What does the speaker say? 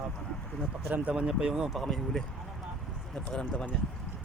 Pinapakiramdaman niya pa yung ano, baka may huli. Pinapakiramdaman niya.